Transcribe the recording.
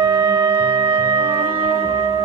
(no speech)